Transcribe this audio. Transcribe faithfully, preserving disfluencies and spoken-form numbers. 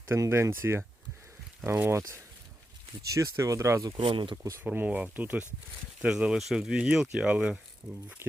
Тенденція. От. Підчистив одразу, крону таку сформував. Тут ось теж залишив дві гілки, але в